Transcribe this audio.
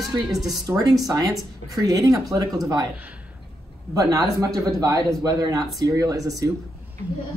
Is distorting science, creating a political divide. But not as much of a divide as whether or not cereal is a soup.